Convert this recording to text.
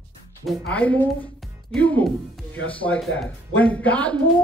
When I move, you move. Just like that. When God moves,